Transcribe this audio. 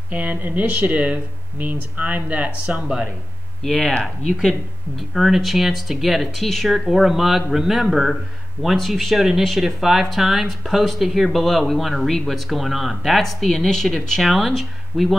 And initiative means I'm that somebody. Yeah, you could earn a chance to get a t-shirt or a mug. Remember, once you've showed initiative 5 times, post it here below. We want to read what's going on. That's the initiative challenge. We want